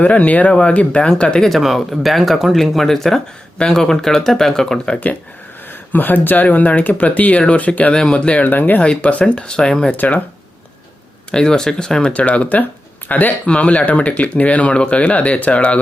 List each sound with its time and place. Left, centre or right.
0.0 s speech: left
1.5 s speech: centre
5.9 s speech: left
8.4 s speech: left; by 9.9 s centre
11.3 s speech: centre
12.1 s speech: left